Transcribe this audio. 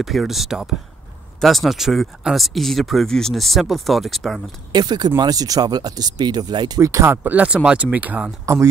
Appear to stop. That's not true, and it's easy to prove using a simple thought experiment. If we could manage to travel at the speed of light, we can't, but let's imagine we can, and we